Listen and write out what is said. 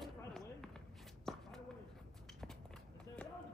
Right away. Right away. And say, that was